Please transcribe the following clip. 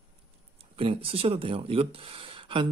그냥 쓰셔도 돼요. 이것 한.